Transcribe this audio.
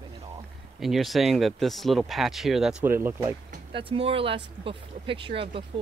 At all. And you're saying that this little patch here, that's what it looked like? That's more or less a picture of before.